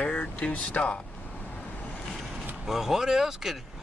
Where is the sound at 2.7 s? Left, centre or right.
Centre.